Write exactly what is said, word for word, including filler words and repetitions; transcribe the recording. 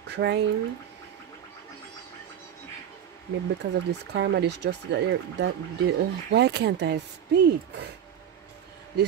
Crying. Maybe because of this karma, this justice that, that, the, uh, why can't I speak? This